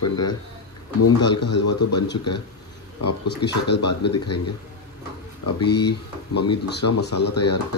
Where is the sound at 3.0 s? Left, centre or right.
Left.